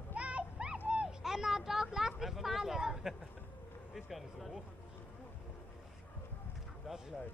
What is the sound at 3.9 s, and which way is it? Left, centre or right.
Speech, centre.